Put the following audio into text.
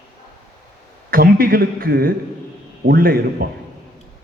கம்பிகளுக்கு உள்ள இருப்பான்.